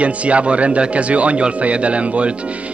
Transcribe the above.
Intelligenciával rendelkező angyalfejedelem volt.